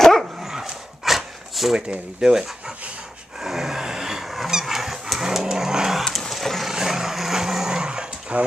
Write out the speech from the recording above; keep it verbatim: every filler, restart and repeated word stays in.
Do it, Danny. Do it. Come.